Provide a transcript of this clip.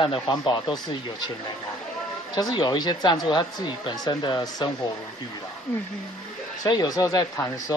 的环保都是有钱人啊，就是有一些赞助，他自己本身的生活无虑啦。所以有时候在谈的时候。